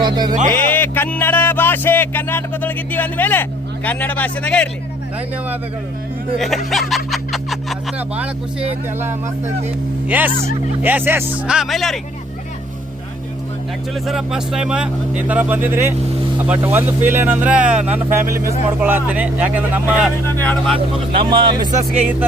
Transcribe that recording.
ಏ, ಕನ್ನಡ ಭಾಷೆ, ಕರ್ನಾಟಕದೊಳಗಿದ್ದೀವಿ ಅಂದ್ಮೇಲೆ ಕನ್ನಡ ಭಾಷೆದಾಗ ಇರ್ಲಿ. ಧನ್ಯವಾದಗಳು. ಅಷ್ಟ ಬಹಳ ಖುಷಿ ಐತಿ, ಎಲ್ಲ ಮಸ್ತ್ ಐತಿ. ಎಸ್, ಹಾ, Mylari. Actually sir, first time ಈ ತರ ಬಂದಿದ್ರಿ. ಬಟ್ ಒಂದು ಫೀಲ್ ಏನಂದ್ರೆ, ನನ್ನ ಫ್ಯಾಮಿಲಿ ಮಿಸ್ ಮಾಡ್ಕೊಳತ್ತೀನಿ. ಯಾಕಂದ್ರೆ ನಮ್ಮ ಮಿಸ್ಸಸ್ಗೆ ಈ ತರ.